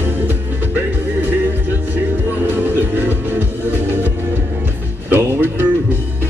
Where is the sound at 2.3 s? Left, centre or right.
Right.